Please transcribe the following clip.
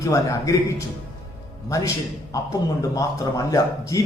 ആഗ്രഹിച്ചു. മനുഷ്യൻ അപ്പം കൊണ്ട് മാത്രമല്ല.